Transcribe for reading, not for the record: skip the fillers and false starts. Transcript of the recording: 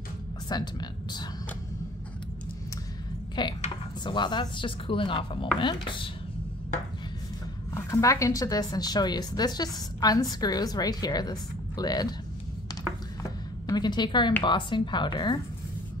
Sentiment. Okay, so while that's just cooling off a moment, I'll come back into this and show you. So this just unscrews right here, this lid. And we can take our embossing powder.